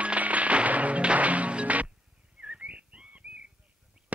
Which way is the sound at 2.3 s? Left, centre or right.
Right.